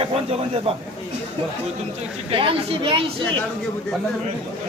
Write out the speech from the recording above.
कोणते कोणते बा? 82 82. 50 रुपये.